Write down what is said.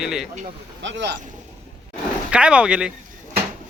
गेले. काय भाव गेले?